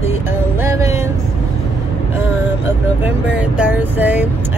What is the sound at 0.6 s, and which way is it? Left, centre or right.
Music, centre.